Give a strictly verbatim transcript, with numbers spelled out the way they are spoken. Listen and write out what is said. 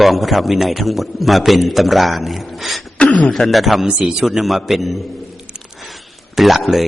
กองพระธรรมวินัยทั้งหมดมาเป็นตำราเนี่ย ท่านได้ทำสี่ชุดเนี่ยมาเป็น เป็นหลักเลย